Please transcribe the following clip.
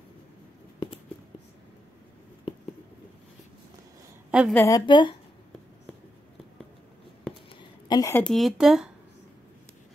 الذهب، الحديد.